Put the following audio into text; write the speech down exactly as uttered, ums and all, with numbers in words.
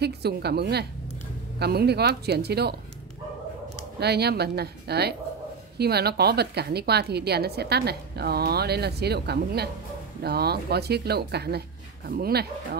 Thích dùng cảm ứng này. Cảm ứng thì các bác chuyển chế độ. Đây nhá, bật này. Đấy. Khi mà nó có vật cản đi qua thì đèn nó sẽ tắt này. Đó, đây là chế độ cảm ứng này. Đó, có chế độ cản này, cảm ứng này. Đó.